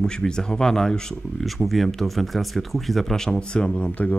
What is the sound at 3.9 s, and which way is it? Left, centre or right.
Speech, left.